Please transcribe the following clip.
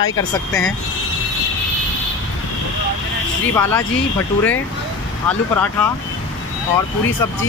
Try कर सकते हैं। श्री बालाजी भटूरे, आलू पराठा और पूरी सब्जी।